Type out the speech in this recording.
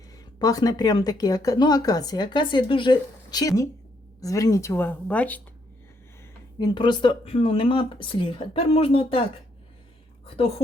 Пахне прям таке, ну, акація. Акація дуже чисті. Зверніть увагу, бачите? Він просто, ну, нема слів. А тепер можна отак. Хто